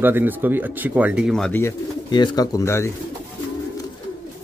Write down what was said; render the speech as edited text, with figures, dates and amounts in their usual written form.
पूरा दिन इसको भी अच्छी क्वालिटी की मादी है। ये इसका कुंदा है जी।